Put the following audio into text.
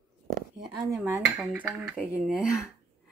예, 안에 많이 검정색이네요.